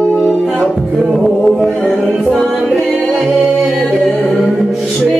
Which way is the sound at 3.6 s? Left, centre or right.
Centre.